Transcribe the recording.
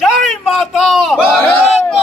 జై మాతా.